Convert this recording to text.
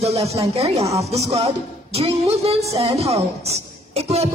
The left flank area of the squad during movements and halts. Equipped.